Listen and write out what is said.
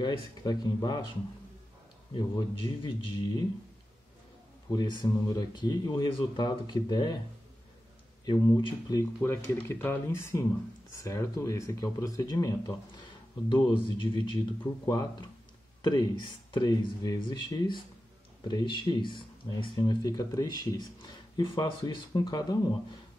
Esse que está aqui embaixo, eu vou dividir por esse número aqui e o resultado que der, eu multiplico por aquele que está ali em cima, certo? Esse aqui é o procedimento, ó. 12 dividido por 4, 3. 3 vezes x, 3x. Né? Em cima fica 3x. E faço isso com cada um, ó.